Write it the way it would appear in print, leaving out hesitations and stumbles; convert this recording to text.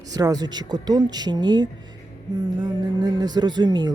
Зразу чи котон, чи ні. Ну, не зрозуміло.